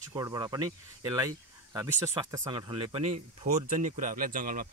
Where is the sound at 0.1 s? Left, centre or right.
Centre.